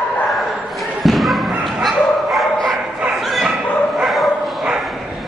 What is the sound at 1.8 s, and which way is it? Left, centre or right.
Bow-wow, centre.